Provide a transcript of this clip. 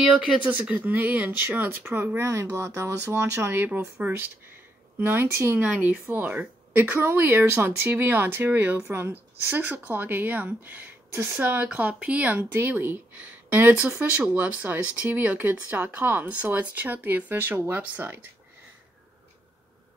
TVOKids is a Canadian children's programming block that was launched on April 1st, 1994. It currently airs on TV Ontario from 6 o'clock a.m. to 7 o'clock p.m. daily, and its official website is tvokids.com, so let's check the official website.